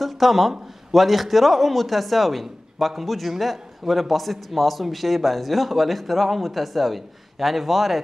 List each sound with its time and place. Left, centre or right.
0.0 s a man's voice: centre